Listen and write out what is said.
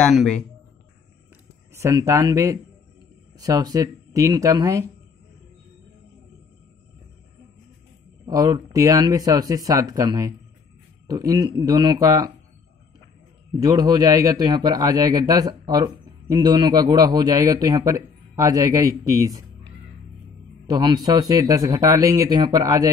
93 97 100 से 3 कम है और 93 100 से 7 कम है। तो इन दोनों का जोड़ हो जाएगा तो यहाँ पर आ जाएगा 10 और इन दोनों का गुणा हो जाएगा तो यहाँ पर आ जाएगा 21। तो हम 100 से 10 घटा लेंगे तो यहाँ पर आ जाएगा।